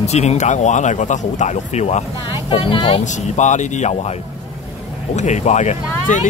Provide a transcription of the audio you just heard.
唔知點解我硬係覺得好大陸 feel 啊！紅糖糍粑呢啲又係好奇怪嘅，即係呢。